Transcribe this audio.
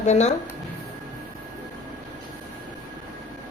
না।